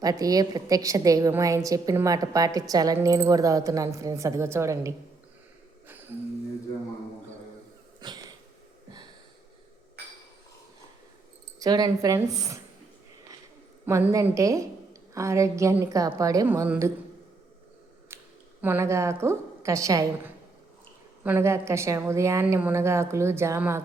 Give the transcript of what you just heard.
పతియే ప్రత్యక్ష దైవము. ఆయన చెప్పిన మాట పాటించాలని నేను కూడా తాగుతున్నాను ఫ్రెండ్స్. అదిగో చూడండి. చూడండి ఫ్రెండ్స్, మందంటే ఆరోగ్యాన్ని కాపాడే మందు మునగాకు కషాయం. మునగాకు కషాయం ఉదయాన్నే మునగాకులు, జామాకులు.